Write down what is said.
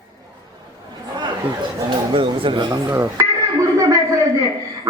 குறுக்க பேசுறது.